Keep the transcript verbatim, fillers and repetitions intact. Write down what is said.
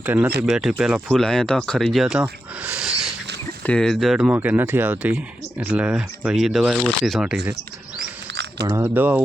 કે નથી બેઠી. પહેલાં ફૂલ આવ્યા હતા, ખરી ગયા હતા, તે દળમાં કે નથી આવતી, એટલે પછી એ દવા ઓછી છાંટી છે, પણ દવા.